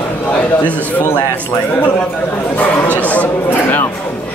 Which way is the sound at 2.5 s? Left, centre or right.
Left.